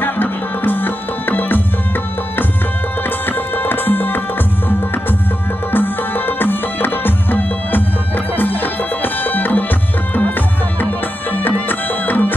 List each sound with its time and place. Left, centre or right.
0.0 s music: left
3.3 s music: left
5.7 s music: left
11.3 s music: left